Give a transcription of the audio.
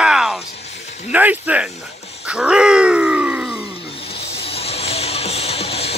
Pounds, Nathan Cruz.